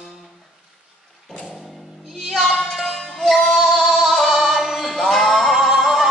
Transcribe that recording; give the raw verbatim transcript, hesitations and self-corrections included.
一彎。